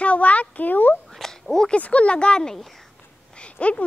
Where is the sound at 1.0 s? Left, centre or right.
Centre.